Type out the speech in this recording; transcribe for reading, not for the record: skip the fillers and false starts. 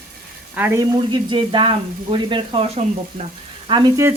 আর এই মুরগির যে দাম, গরিবের খাওয়া সম্ভব না। আমি চেয়েছি।